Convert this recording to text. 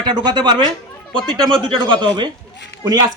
ঢোকাতে পারবে, প্রত্যেকটার মধ্যে দুইটা ঢোকাতে হবে। উনি আজকে।